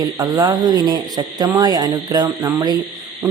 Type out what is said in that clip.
അള്ളാഹുവിനെ ശക്തമായ അനുഗ്രഹം നമ്മളിൽ.